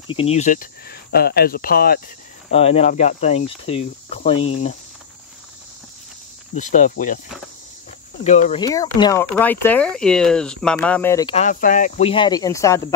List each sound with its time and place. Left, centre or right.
0.1 s speech: centre
6.5 s speech: left
8.2 s speech: centre